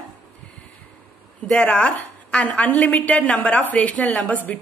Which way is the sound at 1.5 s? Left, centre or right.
Left.